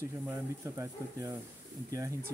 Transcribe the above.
Einmal ein Mitarbeiter, der in der Hinsicht.